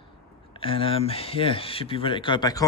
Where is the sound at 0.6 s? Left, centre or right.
Centre.